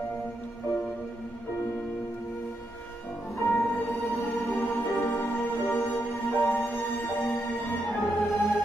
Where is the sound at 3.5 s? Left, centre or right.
Left.